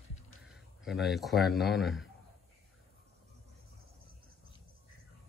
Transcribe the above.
Cái này khoan nó nè.